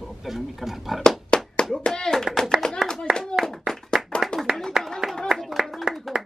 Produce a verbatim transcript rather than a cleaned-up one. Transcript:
Obtener mi canal para mí. Lupe, échale ganas, paisano. Vamos, Juanito, dale un abrazo a tu hermano, hijo.